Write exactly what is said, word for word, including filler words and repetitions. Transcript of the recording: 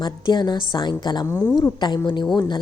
ಮಧ್ಯಾಹ್ನ, ಸಾಯಂಕಾಲ ಮೂರು ಟೈಮು ನೀವು.